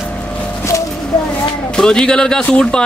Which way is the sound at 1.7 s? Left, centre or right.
Centre.